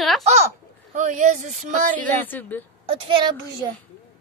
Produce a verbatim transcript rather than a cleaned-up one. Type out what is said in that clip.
Raz. O! O Jezus Maria. Patrzcie, zęby. Otwiera buzię.